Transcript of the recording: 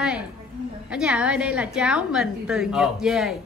Cả nhà ơi, đây là cháu mình từ Nhật về.